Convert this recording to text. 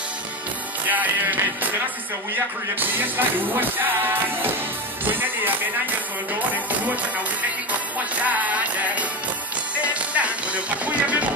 Yeah, hear me? You know, sister, we are create place for the ocean. When they are bed and you sold out the ocean, and we make it commotion, yeah. Then dance for the back, we have.